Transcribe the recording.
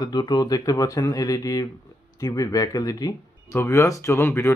দুটো দেখতে পাচ্ছেন এলইডি টিভির ব্যাক এলইডি। তো ভিউয়ার্স, চলুন ভিডিও।